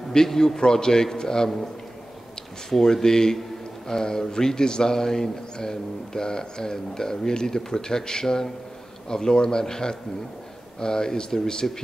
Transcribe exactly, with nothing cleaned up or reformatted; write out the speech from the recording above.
Big U project um, for the uh, redesign and, uh, and uh, really the protection of Lower Manhattan uh, is the recipient.